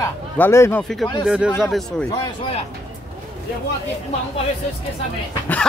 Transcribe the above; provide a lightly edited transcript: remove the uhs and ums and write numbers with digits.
Valeu, irmão. Fica com Deus, Deus abençoe. Joia, joia. Eu vou aqui fumar um pra ver se eu esqueço a mente.